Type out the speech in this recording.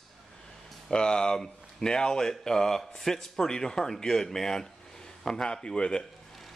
Now it fits pretty darn good, man. I'm happy with it.